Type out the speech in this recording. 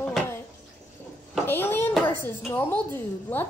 Alien versus normal dude. Let's.